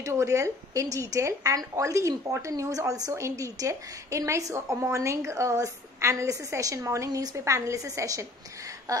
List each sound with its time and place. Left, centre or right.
0.0 s speech: right